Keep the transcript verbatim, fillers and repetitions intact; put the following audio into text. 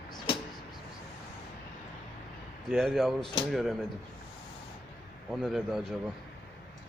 Diğer yavrusunu göremedim. O nerede acaba?